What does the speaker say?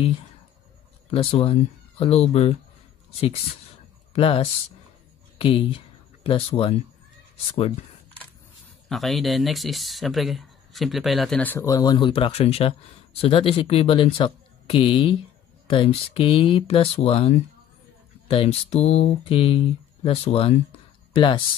Plus 1 all over 6 plus k plus 1 squared. Okay, then next is, siyempre, simplify natin as one whole fraction siya. So that is equivalent sa k times k plus 1 times 2k plus 1 plus.